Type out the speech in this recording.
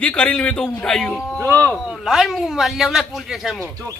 કરીને મેં તો ઉઠાવ્યું. જો. લાઈન હું મારી લેવલા પોલીસ સ્ટેશનમાં. જો.